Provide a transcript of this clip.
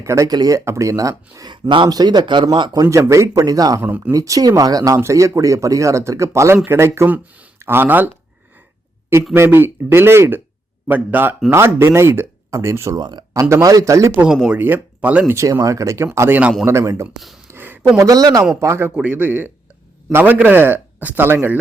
கிடைக்கலையே அப்படின்னா நாம் செய்த கர்மா கொஞ்சம் வெயிட் பண்ணி தான் ஆகணும். நிச்சயமாக நாம் செய்யக்கூடிய பரிகாரத்திற்கு பலன் கிடைக்கும். ஆனால் it may be delayed but not denied அப்படின்னு சொல்லுவாங்க. அந்த மாதிரி தள்ளி போகும் வழியே பலன் நிச்சயமாக கிடைக்கும். அதை நாம் உணர வேண்டும். இப்போ முதல்ல நாம் பார்க்கக்கூடியது நவக்கிரக ஸ்தலங்களில்.